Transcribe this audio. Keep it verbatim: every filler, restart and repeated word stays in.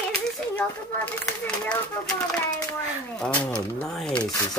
Is this a yoga ball? This is a yoga ball that I wanted. Oh, nice. Is